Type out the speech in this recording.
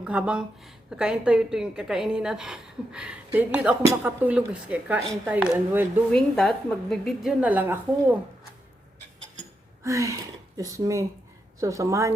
Habang kakain tayo, ito yung kakainin natin. Hindi ako makatulog, guys. Kaya kain tayo. And while doing that, magbibideo na lang ako. Ay, Diyos me. So, samahan.